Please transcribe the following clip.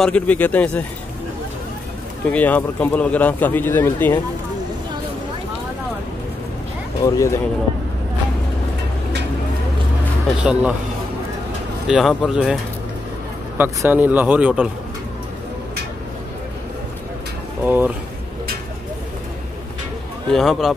Market भी कहते हैं इसे, क्योंकि यहाँ पर कंबल वगैरह काफ़ी चीज़ें मिलती हैं। और ये देखें जनाब, माशाअल्लाह यहाँ पर जो है पाकिस्तानी लाहौरी होटल, और यहाँ पर आप।